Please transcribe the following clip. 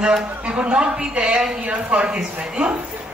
We would not be there here for his wedding.